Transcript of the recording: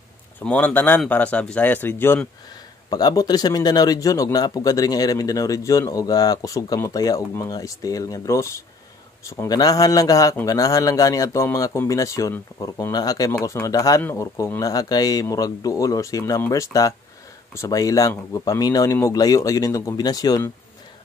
So mao nang tanan para sa Visayas region. Pag abot diri sa Mindanao region og naa pud ka diri nga area Mindanao region og kusog ka mo taya og mga STL nga draws. So kung ganahan lang ka ha, kung ganahan lang gani ato ang mga kombinasyon, or kung naa kay makursunadahan, or kung naa kay murag duol or same numbers ta, kusabay lang ug paminaw nimo og layo ra gyud nitong kombinasyon.